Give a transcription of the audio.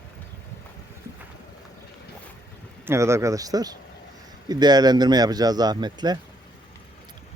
Evet arkadaşlar. Bir değerlendirme yapacağız Ahmet'le.